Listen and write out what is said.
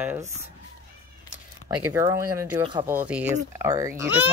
Like if you're only going to do a couple of these, or you just